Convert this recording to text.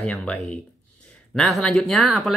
Yang baik. Nah, selanjutnya apa?